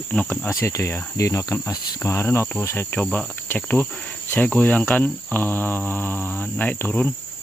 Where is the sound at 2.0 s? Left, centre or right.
Left.